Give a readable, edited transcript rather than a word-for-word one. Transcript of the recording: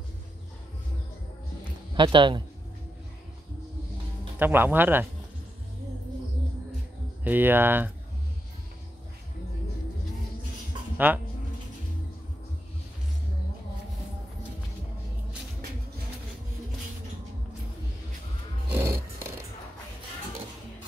Hết trơn rồi, trống lỏng hết rồi. Thì đó.